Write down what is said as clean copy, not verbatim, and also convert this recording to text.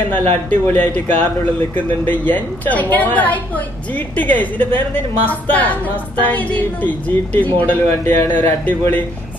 നല്ല അടിപൊളിയായിട്ട് കാറിനുള്ളിൽ നിൽക്കുന്നുണ്ട്. എന്റെ മോനെ GT guys, ഇതിന്റെ പേരെന്താ? മസ്താൻ GT model വണ്ടിയാണ്. ഒരു അടിപൊളി.